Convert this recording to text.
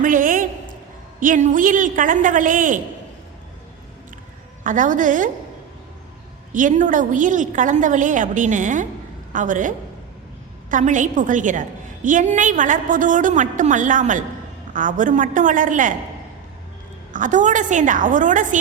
தமிழே என் உயிரில் கலந்தவளே, அதாவது என்னோட உயிரில் கலந்தவளே அப்படின்னு அவர் தமிழை புகழ்கிறார். என்னை வளர்ப்பதோடு மட்டுமல்லாமல், அவர் மட்டும் வளரல, அதோடு சேர்ந்து அவரோட.